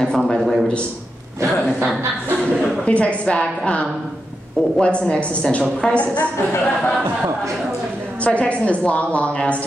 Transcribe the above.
My phone, by the way, we're just my phone. He texts back, what's an existential crisis? So I text him this long, long ass